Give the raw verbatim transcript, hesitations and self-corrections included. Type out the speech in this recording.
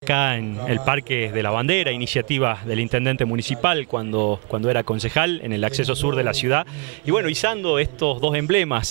Acá en el Parque de la Bandera, iniciativa del intendente municipal cuando, cuando era concejal en el acceso sur de la ciudad. Y bueno, izando estos dos emblemas.